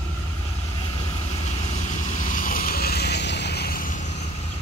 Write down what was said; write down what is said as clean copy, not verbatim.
(no speech)